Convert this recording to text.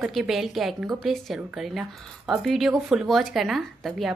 करके बेल के आइकन को प्रेस जरूर कर लेना और वीडियो को फुल वॉच करना, तभी आप।